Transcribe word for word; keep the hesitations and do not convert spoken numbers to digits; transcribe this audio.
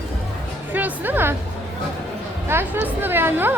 Şurası değil mi? Ben şurasını beğendim ama.